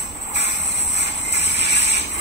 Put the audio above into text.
(no speech)